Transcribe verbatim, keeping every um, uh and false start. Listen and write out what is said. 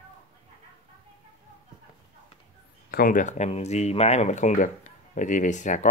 Không được, em di mãi mà vẫn không được. Vậy thì phải xả.